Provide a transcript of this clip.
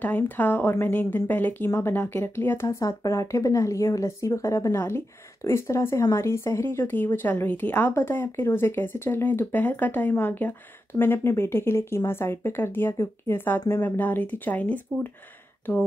Time था और मैंने एक दिन पहले कीमा बना के रख लिया था, साथ पराठे बना लिए और लस्सी वगैरह बना ली। तो इस तरह से हमारी सहरी जो थी वो चल रही थी। आप बताएं आपके रोज़े कैसे चल रहे हैं। दोपहर का टाइम आ गया तो मैंने अपने बेटे के लिए कीमा साइड पे कर दिया, क्योंकि साथ में मैं बना रही थी चाइनीज़ फूड। तो।